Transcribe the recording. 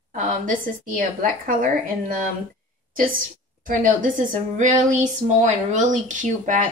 This is the black color, and just for note, this is a really small and really cute bag.